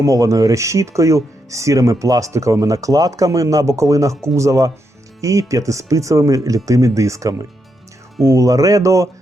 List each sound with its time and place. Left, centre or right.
0.0 s speech: right